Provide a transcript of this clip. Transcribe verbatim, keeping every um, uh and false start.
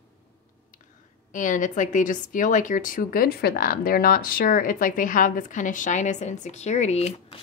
And it's like they just feel like you're too good for them. They're not sure. It's like they have this kind of shyness and insecurity.